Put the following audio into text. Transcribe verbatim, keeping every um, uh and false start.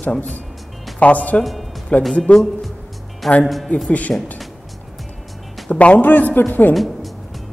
Faster, flexible and efficient. The boundaries between